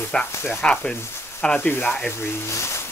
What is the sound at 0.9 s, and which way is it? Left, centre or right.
Sizzle, left.